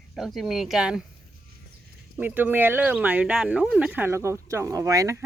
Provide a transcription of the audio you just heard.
เราจะมีการ มีตัวเมียเริ่มมาอยู่ด้านโน้นนะคะเราก็จ้องเอาไว้นะคะ